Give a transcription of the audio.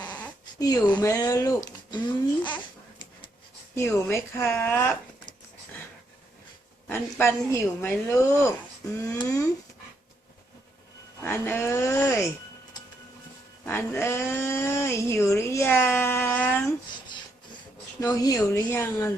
หิวไหมล่ะลูก หิวไหมครับ ปันปันหิวไหมลูก ปันเอ้ย ปันเอ้ย หิวหรือยัง หนูหิวหรือยังอะ